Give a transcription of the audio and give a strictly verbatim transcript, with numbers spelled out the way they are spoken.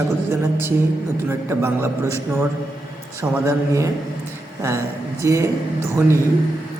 স্বাগত জানাচ্ছি নতুন একটা বাংলা প্রশ্নর সমাধান নিয়ে। যে ধ্বনি।